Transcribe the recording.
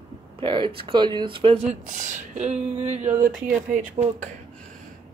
Parrots, Conures, Pheasants, another TFH book.